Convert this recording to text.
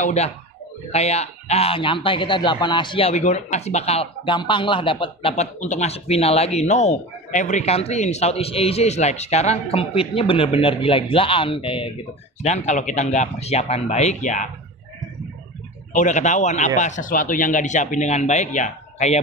Udah kayak, ah, nyantai, kita 8 Asia, we go, pasti bakal gampang lah dapat dapat untuk masuk final lagi. No, every country in Southeast Asia is like sekarang compete-nya bener-bener gila-gilaan kayak gitu. Dan kalau kita nggak persiapan baik ya udah ketahuan apa sesuatu yang nggak disiapin dengan baik ya kayak.